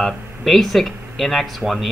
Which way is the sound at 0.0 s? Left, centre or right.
Centre.